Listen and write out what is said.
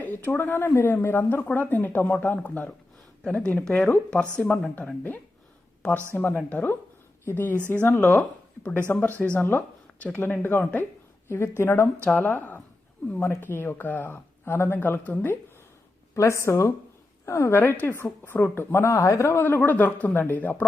చూడగానే మీరందరూ కూడా దీన్ని టమోటా అనుకున్నారు, కానీ దీని పేరు పర్సిమన్ అంటారండి. పర్సిమన్ అంటారు. ఇది ఈ సీజన్లో, ఇప్పుడు డిసెంబర్ సీజన్లో చెట్లు నిండుగా ఉంటాయి. ఇవి తినడం చాలా మనకి ఒక ఆనందం కలుగుతుంది. Plus variety fruit మన హైదరాబాద్లో కూడా దొరుకుతుందండి ఇది.